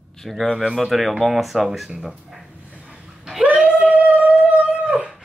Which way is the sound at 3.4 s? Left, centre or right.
Right.